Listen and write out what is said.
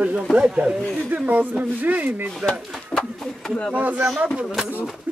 Bir de mazlumcu iyiydi. Malzeme bulmuş.